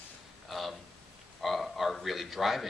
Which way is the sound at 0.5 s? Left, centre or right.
Centre.